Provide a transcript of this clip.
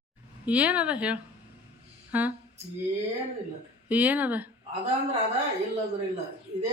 ಏನದ ಹೇಳು. ಹಾಂ. ಏನಿಲ್ಲ. ಏನದ? ಅದ ಅಂದ್ರೆ ಅದ, ಇಲ್ಲ ಅಂದ್ರೆ ಇಲ್ಲ. ಇದೇ.